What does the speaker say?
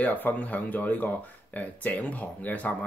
分享咗呢個井旁嘅撒瑪。